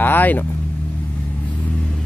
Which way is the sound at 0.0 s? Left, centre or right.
Left.